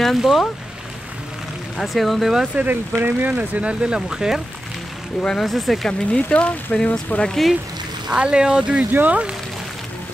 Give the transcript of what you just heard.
Hacia donde va a ser el Premio Nacional de la Mujer. Y bueno, es ese caminito. Venimos por aquí, Ale, Audrey y yo.